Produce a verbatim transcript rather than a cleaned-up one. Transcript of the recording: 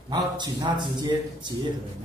然后请他直接结合。